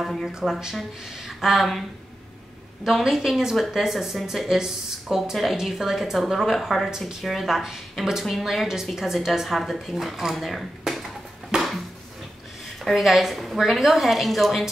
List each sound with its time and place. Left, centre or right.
0.0 s speech: centre
0.3 s speech: centre
2.8 s a woman's voice: centre
10.8 s a sound: centre
11.5 s a sound: centre
12.9 s speech: centre